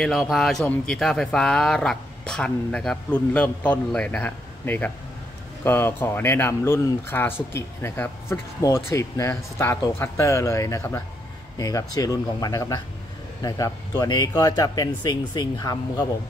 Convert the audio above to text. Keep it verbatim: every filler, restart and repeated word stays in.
เราพาชมกีตาร์ไฟฟ้าหลักพันนะครับ รุ่นเริ่มต้นเลยนะฮะนี่ครับ ก็ขอแนะนำรุ่นคาซุกินะครับ Motif นะ Stratocaster เลยนะครับนะ นี่ครับชื่อรุ่นของมันนะครับนะ นะครับ ตัวนี้ก็จะเป็น Sing Sing Hum ครับผม